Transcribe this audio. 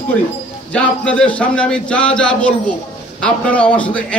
করি যা আপনাদের সামনে আমি যা যা বলবো আপনারা আমার সাথে।